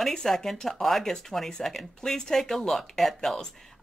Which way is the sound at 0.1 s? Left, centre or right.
Centre.